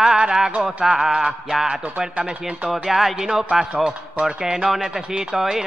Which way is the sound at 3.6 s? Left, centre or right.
Right.